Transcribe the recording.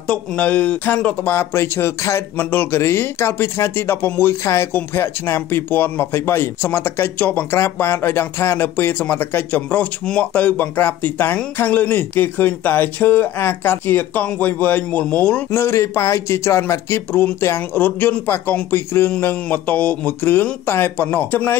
ទុកនៅខណ្ឌរដ្ឋបាលព្រៃឈើខេត្តមណ្ឌលគិរី កាលពីថ្ងៃទី16ខែកុម្ភៈឆ្នាំ2023។ សមត្ថកិច្ចចុះបង្ក្រាបបានឲ្យដឹងថា នៅពេលសមត្ថកិច្ចចម្រុះឆ្មក់ទៅបង្ក្រាបទីតាំងខាងលើនេះ គេឃើញតែឈើអាកាត់ជាកង់វែងៗមូលៗនៅរាយប៉ាយជាច្រើនម៉ែត្រគីប រួមទាំងរថយន្តប៉ាកុង2គ្រឿងនិងម៉ូតូ1គ្រឿងតែប៉ុណ្ណោះ។ ចំណែក